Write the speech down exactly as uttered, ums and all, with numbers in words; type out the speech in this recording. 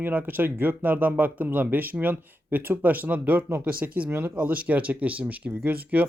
Milyon arkadaşlar. Göknar'dan baktığımız zaman beş milyon ve Tüpraş'tan dört nokta sekiz milyonluk alış gerçekleştirmiş gibi gözüküyor.